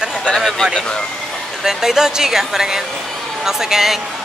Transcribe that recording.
Tarjeta de la memoria. Nueva. El 32, chicas, para que no se queden.